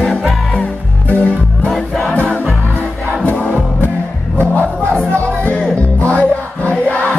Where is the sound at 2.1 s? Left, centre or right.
Left.